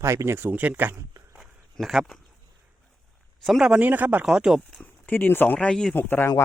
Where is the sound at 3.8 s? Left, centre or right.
Right.